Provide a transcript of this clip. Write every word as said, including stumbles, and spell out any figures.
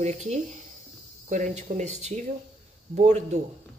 Aqui, corante comestível, bordô.